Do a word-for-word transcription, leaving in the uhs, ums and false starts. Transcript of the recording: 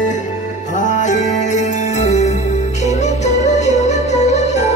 Ah, yeah, yeah.